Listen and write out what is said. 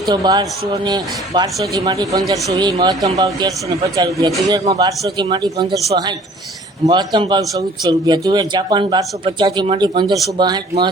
તો 1200 ને 1200થી માંડી 1520, મહત્તમ ભાવ 1350 રૂપિયા. તુવેરમાં 1200થી માંડી 1560, મહત્તમ ભાવ 1400 રૂપિયા. તુવેર જાપાન 1250થી માંડી 1562.